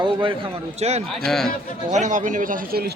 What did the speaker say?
বাবু ভাইয়ের খামার, বুঝছেন? হ্যাঁ। ওখানে মাপে নেবে 440।